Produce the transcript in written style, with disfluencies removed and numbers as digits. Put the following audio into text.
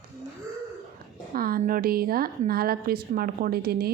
ನೋಡಿ, ಈಗ 4 ಪೀಸ್ ಮಾಡ್ಕೊಂಡಿದ್ದೀನಿ.